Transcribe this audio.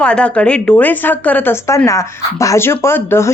वादाकडे डोळेझाक करत असताना भाजप.